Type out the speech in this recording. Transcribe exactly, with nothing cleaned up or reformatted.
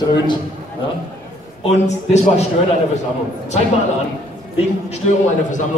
Dröhnt. Ja? Und das war Stören einer Versammlung. Zeig mal alle an, wegen Störung einer Versammlung.